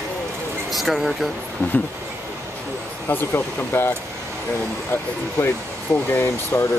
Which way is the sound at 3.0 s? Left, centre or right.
Left.